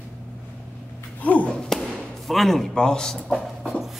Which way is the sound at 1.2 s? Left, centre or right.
Left.